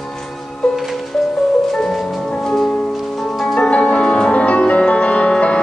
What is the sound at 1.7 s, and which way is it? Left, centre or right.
Music, centre.